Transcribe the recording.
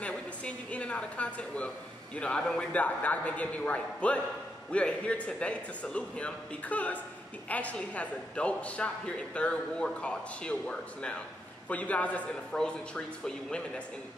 We've been seeing you in and out of content. Well, you know, I've been with Doc. Doc been getting me right. But we are here today to salute him because he actually has a dope shop here in Third Ward called Chillworks. Now, for you guys that's in the frozen treats, for you women that's in